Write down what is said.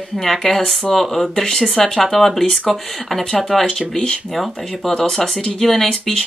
Nějaké heslo drž si své přátelé blízko a nepřátelé ještě blíž, jo, takže podle toho se asi řídili nejspíš.